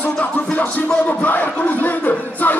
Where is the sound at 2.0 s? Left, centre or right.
Left.